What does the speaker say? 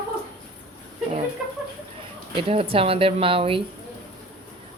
এটা হচ্ছে আমাদের মাউই।